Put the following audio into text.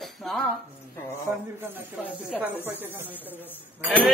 పందిరి కన్నా.